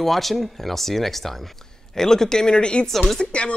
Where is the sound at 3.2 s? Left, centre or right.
Left.